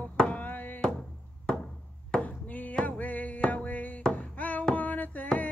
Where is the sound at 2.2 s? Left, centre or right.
Left.